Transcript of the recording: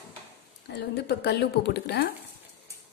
அதில் வந்து இப்போ கல் உப்பு போட்டுக்கிறேன்.